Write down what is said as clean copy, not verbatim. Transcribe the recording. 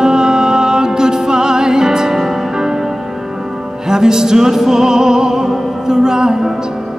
A good fight? Have you stood for the right?